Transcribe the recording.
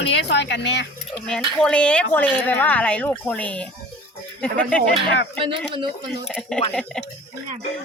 เลี้ยซอยกันแน่ เหมือนโคเลโคเลแปลว่าอะไรลูกโคเล แปลว่าโคน มนุษย์มนุษย์มนุษย์อ้วน